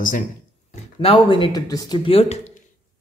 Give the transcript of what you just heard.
Now we need to distribute.